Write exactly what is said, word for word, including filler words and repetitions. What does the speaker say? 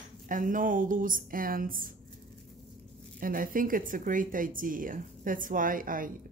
and no loose ends. And I think it's a great idea. That's why I